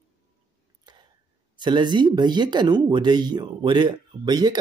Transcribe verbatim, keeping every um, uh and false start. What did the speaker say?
ስለዚህ በየቀኑ ወደ በየቀኑ።